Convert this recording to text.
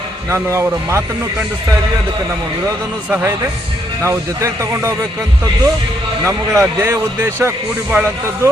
ನಾನು ಅವರ ಮಾತನ್ನು ಖಂಡಿಸ್ತಾ ಇದ್ದೀವಿ. ಅದಕ್ಕೆ ನಮ್ಮ ವಿರೋಧನೂ ಸಹ ಇದೆ. ನಾವು ಜೊತೆಗೆ ತಗೊಂಡೋಗ್ಬೇಕಂಥದ್ದು ನಮ್ಮಗಳ ಧ್ಯೇಯ ಉದ್ದೇಶ, ಕೂಡಿ ಬಾಳಂಥದ್ದು.